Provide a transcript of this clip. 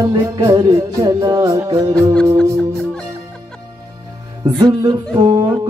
कर चला करो, जुल्फों।